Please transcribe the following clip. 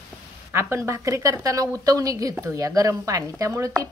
आपण भाकरी करताना उतवणी घेतो या गरम पाणी, त्यामुळे ती.